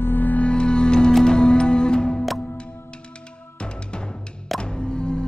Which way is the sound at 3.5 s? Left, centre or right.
Left.